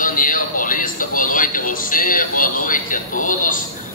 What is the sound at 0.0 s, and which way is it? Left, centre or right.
A man's voice, left.